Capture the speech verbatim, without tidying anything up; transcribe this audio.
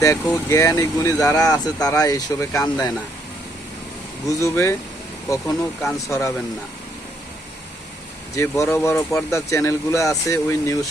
দেখো, জ্ঞানী গুণী যারা আছে তারা এইসবে কান দেয় না, গুজবে কখনো কান সরাবেন না। যে বড় বড় পর্দার চ্যানেলগুলো আছে ওই নিউজ।